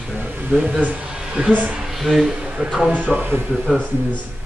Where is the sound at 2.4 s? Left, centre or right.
Right.